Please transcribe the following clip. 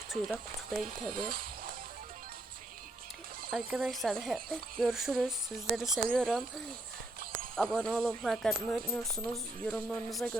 Kutuyu da kutu değil tabi. Arkadaşlar, görüşürüz. Sizleri seviyorum. Abone olup like atmayı unutmuyorsunuz. Yorumlarınıza göre.